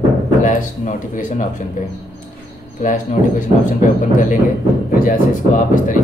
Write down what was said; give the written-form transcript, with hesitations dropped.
Flash notification option पे। Flash notification option पे open कर लेंगे। फिर जैसे इसको आप इस तरीके।